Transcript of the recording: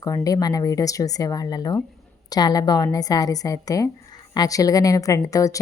మన వీడియోస్ చూసే వాళ్ళలో చాలా బాగున్నాయి శారీస్ అయితే. యాక్చువల్గా నేను ఫ్రెండ్తో వచ్చాను.